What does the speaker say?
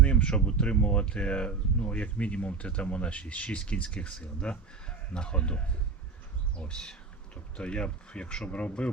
Ним, щоб утримувати, ну, як мінімум, це там у нас 6 кінських сил, да, на ходу. Ось. Тобто я б, якщо б робив,